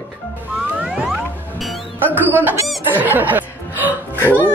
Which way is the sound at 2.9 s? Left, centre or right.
Right.